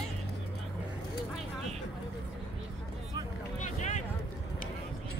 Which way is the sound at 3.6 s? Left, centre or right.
Left.